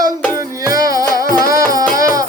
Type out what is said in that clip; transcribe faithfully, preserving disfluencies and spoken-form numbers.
Dünya.